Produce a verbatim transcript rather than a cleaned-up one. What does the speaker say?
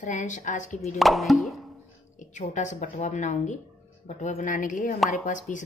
Friends, आज की video में मैं ये एक छोटा सा बटुआ बनाऊंगी। बटुआ बनाने के लिए हमारे पास पीस।